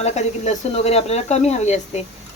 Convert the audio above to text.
मला कधी लसूण वगैरे आपल्याला कमी हवी असते.